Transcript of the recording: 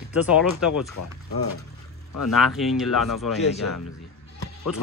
Bitta sog'liq, bitta qo'chqor. Ha. Ha, narxi yengillardan so'ragan ekanimizga.